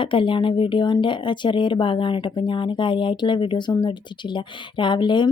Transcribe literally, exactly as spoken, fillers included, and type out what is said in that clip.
കല്യാണ വീഡിയോന്റെ ചെറിയൊരു ഭാഗമാണ് കേട്ടോ. അപ്പോൾ ഞാൻ കാര്യമായിട്ടുള്ള വീഡിയോസൊന്നും എടുത്തിട്ടില്ല. രാവിലെയും.